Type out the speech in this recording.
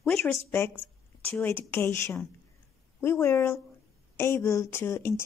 With respect to education, we were able to